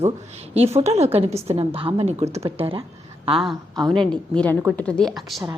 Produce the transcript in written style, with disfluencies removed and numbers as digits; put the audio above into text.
ఈ ఫోటోలో కనిపిస్తున్న బామ్మని గుర్తుపట్టారా? అవునండి, మీరు అనుకుంటున్నది అక్షరాల.